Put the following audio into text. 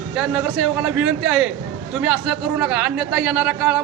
त्या नगरसेवकांना विनंती आहे, तुम्ही असं करू नका, अन्यथा येणाऱ्या काळामध्ये.